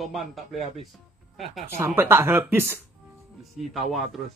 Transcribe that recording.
Toman tak boleh habis. Sampai tak habis. Mesti tawar terus.